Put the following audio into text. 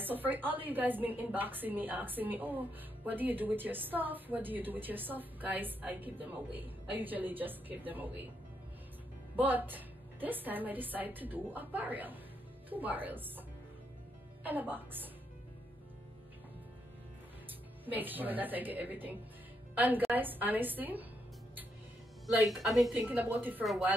So for all of you guys been inboxing me, asking me, oh, what do you do with your stuff? What do you do with your stuff? Guys, I give them away. I usually just give them away. But this time I decided to do a barrel, 2 barrels and a box. Make sure that I get everything. And guys, honestly, like, I've been thinking about it for a while.